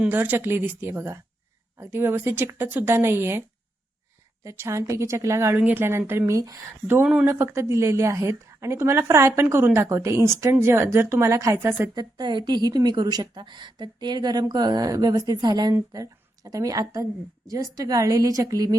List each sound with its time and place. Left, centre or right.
0.1 s speech: right
4.4 s a woman's voice: right
5.5 s a woman's voice: right
11.6 s speech: right
11.9 s speech: right
13.4 s speech: right
15.9 s a woman's voice: right